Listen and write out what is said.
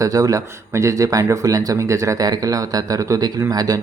सजवलं. म्हणजे जे पांढऱ्या फुलांचा मी गजरा तयार केला होता, तर तो देखील महादेवांच्या.